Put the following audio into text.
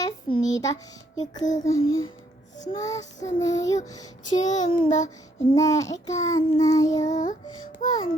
했습니다. 그강에 스마스네요. 지금도 옛날 같나요?